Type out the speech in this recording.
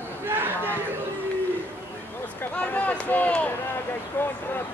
Non scappate sempre, raga, incontro la